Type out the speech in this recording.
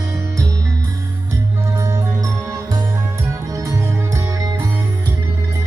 (no speech)